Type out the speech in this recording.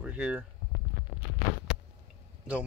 Over here. Don't